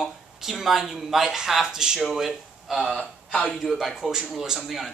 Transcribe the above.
Keep in mind you might have to show it how you do it by quotient rule or something on a